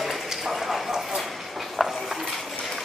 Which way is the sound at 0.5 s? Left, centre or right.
Centre.